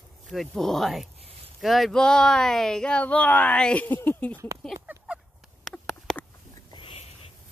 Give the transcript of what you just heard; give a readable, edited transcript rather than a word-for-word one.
Good boy. Good boy. Good boy.